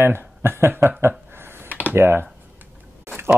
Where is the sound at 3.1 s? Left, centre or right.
Right.